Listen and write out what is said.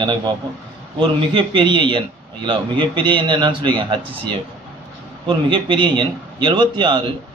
கணக்கு பார்ப்போம். ஒரு மிகப்பெரிய எண், ஓகேங்களா? மிகப்பெரிய எண் என்னன்னு சொல்லியிருக்கேன், HCF. ஒரு மிகப்பெரிய எண் 76.